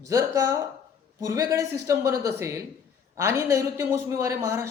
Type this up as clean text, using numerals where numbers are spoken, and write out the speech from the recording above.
जर का पूर्वेकडे सिस्टम बनत असेल आणि नैऋत्य मोसमी वारे महाराष्ट्र.